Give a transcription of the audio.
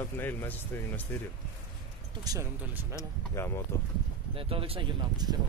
Nail μέσα στο γυμναστήριο. Το ξέρω, μην το λες εμένα. Γαμώτο. Ναι, τώρα δεν ξαναγυρνάω, όπως ξέρω.